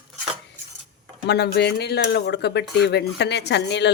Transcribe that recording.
మనం వేడి నీళ్ళల్లో ఉడకబెట్టి వెంటనే చన్నీళ్ళ.